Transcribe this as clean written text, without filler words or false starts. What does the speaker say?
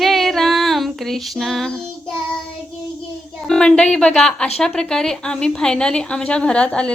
जय राम कृष्ण. मंडळी बघा, अशा प्रकारे आम्ही फायनली आमच्या घरात आले.